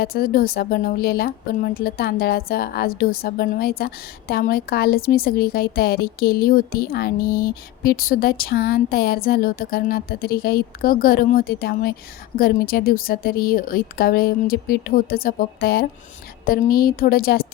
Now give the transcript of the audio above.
डोसा बनवलेला, पण म्हटलं तांदळाचा आज डोसा बनवायचा, त्यामुळे कालच मी सगळी काही तयारी केली होती आणि पीठसुद्धा छान तयार झालं होतं, कारण आता तरी काही इतकं गरम होते, त्यामुळे गरमीच्या दिवसात तरी इतका वेळ म्हणजे पीठ होतंच आपोआप तयार. तर मी थोडं जास्त.